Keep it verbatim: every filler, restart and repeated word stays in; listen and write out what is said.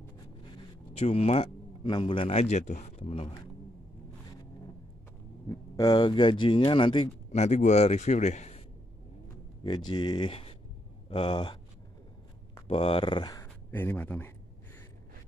Cuma enam bulan aja tuh, teman-teman. E, gajinya nanti nanti gue review deh. Gaji uh, per eh ini matang nih.